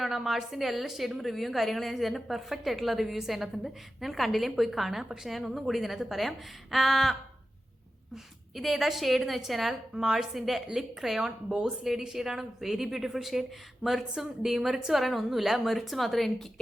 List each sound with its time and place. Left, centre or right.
0.0 s a woman's voice: centre
9.9 s a woman's voice: centre
11.4 s speech: centre
11.9 s a woman's voice: centre